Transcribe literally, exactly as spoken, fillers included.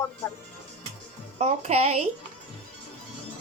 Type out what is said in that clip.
Okej.